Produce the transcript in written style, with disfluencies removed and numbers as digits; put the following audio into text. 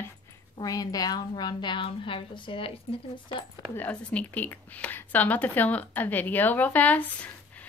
Ran down, run down, however you say that. You sniffing the stuff. Oh, that was a sneak peek. So I'm about to film a video real fast.